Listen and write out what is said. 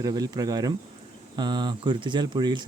റവൽ പ്രകാരം കുരുത്തിച്ചാൽ പുഴയിൽ.